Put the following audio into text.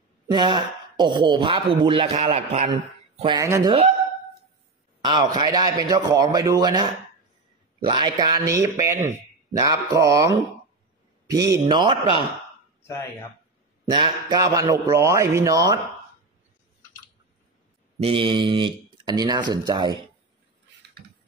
นะโอ้โหพระปู่บุญราคาหลักพันแขวนกันเถอะ อ้าวใครได้เป็นเจ้าของไปดูกันนะ รายการนี้เป็นนะครับของ พี่น็อตป่ะ ใช่ครับ นะ 9,600 พี่น็อต นี่อันนี้น่าสนใจ